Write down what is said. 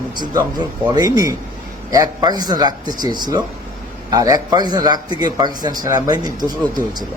মুক্তিযুদ্ধে অংশগ্রহণ করেইনি, এক পাকিস্তান রাখতে চেয়েছিল, আর এক পাকিস্তান রাখতে গিয়ে পাকিস্তান সেনাবাহিনীর দোসর হতে হয়েছিল।